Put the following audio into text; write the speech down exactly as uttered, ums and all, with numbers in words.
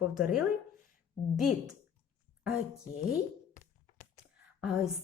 Повторили? Bit. Окей. А ось.